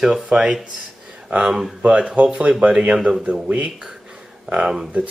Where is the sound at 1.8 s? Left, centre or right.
Right.